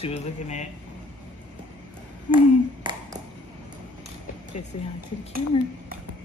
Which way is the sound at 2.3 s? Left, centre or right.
Centre.